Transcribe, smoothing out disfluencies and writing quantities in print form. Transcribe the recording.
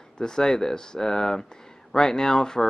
to say this. Right now, for